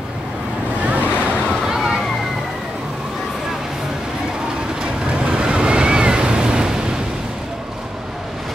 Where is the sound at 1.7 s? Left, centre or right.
Centre.